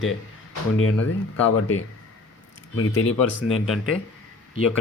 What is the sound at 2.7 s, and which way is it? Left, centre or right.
Speech, left.